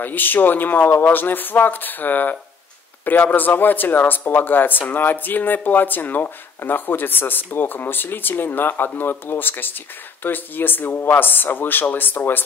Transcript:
Еще немаловажный факт. Преобразователь располагается на отдельной плате, но находится с блоком усилителей на одной плоскости. То есть, если у вас вышел из строя